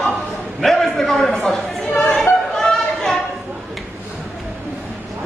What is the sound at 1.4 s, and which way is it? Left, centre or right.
Chatter, centre.